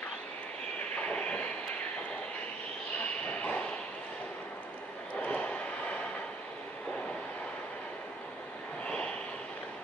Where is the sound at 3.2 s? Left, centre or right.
Left.